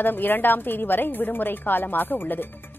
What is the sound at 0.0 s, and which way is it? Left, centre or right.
A woman's voice, left.